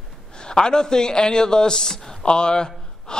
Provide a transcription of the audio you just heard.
I don't think any of us are